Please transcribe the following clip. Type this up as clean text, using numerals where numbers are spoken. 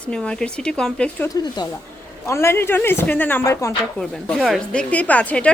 New market city complex, চতুর্থ তলা। অনলাইনের জন্য স্ক্রিনের নাম্বার কন্ট্যাক্ট করবেন। ভিউয়ার্স, দেখতেই পাচ্ছেন এটা।